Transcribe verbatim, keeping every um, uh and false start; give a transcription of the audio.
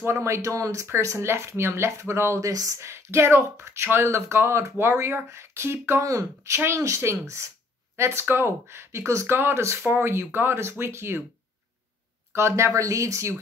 What am I doing? This person left me. I'm left with all this. Get up, child of God, warrior. Keep going. Change things. Let's go. Because God is for you. God is with you. God never leaves you.